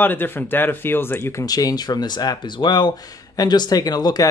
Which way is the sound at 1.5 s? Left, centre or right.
Left.